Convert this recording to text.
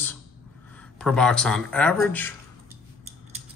Per box on average.